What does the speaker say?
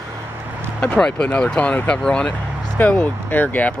I'd probably put another tonneau cover on it. It's got a little air gap.